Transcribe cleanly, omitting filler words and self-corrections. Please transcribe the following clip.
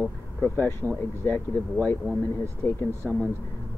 Professional executive white woman has taken someone's